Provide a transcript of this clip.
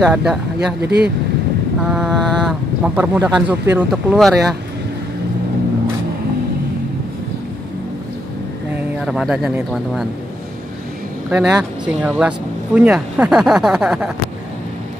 Ada ya, jadi mempermudahkan supir untuk keluar ya. Nih armadanya nih teman-teman, keren ya, single glass punya.